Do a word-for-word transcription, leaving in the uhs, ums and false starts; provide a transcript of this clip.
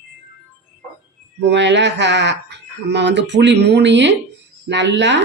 மிளகா, நம்ம வந்து புளி மூணையும் நல்லா.